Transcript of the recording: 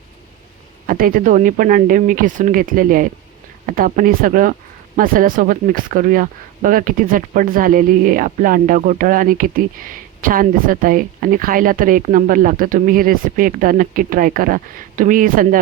आता इथे दोन्ही पण अंडे मी खिसून घेतलेले आहेत. आता आपण हे सगळं मसाल्यासोबत मिक्स करूया. बघा किती झटपट झालेली आहे आपला अंडा घोटाळा आणि किती छान दिसत आहे आणि खायला तर एक नंबर लागतं. तुम्ही ही रेसिपी एकदा नक्की ट्राय करा. तुम्ही संध्याकाळी.